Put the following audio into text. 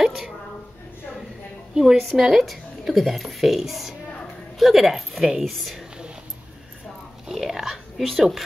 It? You want to smell it? Look at that face. Look at that face. Yeah, you're so